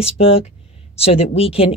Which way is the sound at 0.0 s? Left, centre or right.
Left.